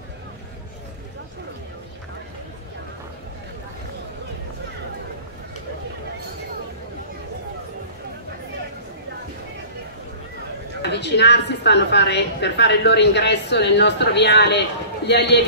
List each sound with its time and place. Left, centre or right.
10.8 s a woman's voice: left